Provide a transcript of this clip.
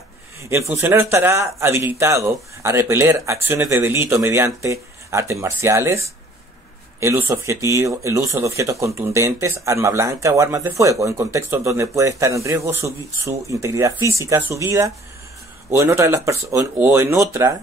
El funcionario estará habilitado a repeler acciones de delito mediante artes marciales, el uso de objetos contundentes, arma blanca o armas de fuego, en contextos donde puede estar en riesgo su integridad física, su vida o en otra